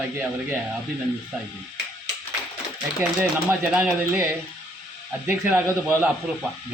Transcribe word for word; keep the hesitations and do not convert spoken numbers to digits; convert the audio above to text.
ಅವರಿಗೆ ಅಭಿನಂದಿಸ್ತಾ ಇದ್ದೀನಿ. ಯಾಕೆಂದರೆ ನಮ್ಮ ಜನಾಂಗದಲ್ಲಿ ಅಧ್ಯಕ್ಷರಾಗೋದು ಬಹಳ ಅಪರೂಪ.